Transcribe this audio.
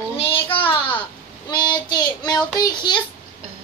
นี่ก็ เมจิ Melty Kiss.